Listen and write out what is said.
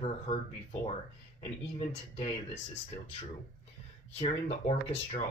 Heard before, and even today this is still true. Hearing the orchestra